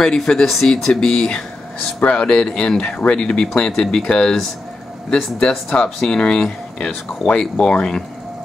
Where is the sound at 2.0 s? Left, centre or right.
Left.